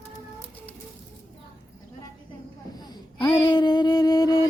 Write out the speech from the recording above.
अरे रे रे रे रे.